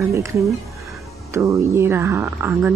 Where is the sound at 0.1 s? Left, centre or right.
Centre.